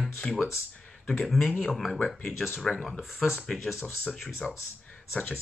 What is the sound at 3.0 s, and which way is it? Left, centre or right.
Speech, centre.